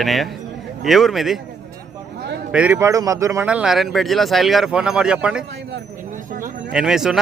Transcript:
ఏ ఊరు మీది? పెదిరిపాడు, మద్దూరు మండలం, నారాయణపేట జిల్లా. సాయిల్ గారు ఫోన్ నెంబర్ చెప్పండి. 80.